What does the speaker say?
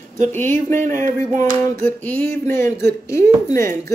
Good evening, everyone. Good evening. Good evening. Good.